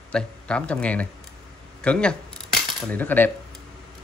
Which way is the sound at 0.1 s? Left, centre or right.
Centre.